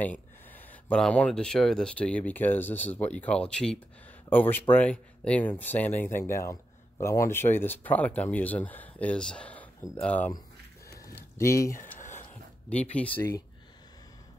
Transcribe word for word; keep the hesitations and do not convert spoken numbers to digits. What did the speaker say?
Paint. But I wanted to show this to you because this is what you call a cheap overspray. They didn't even sand anything down. But I wanted to show you this product I'm using is um, D, D P C.